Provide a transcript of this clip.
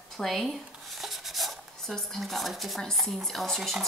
Play. So it's kind of got like different scenes, illustrations.